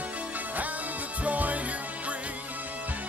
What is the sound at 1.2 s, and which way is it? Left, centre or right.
Music, right.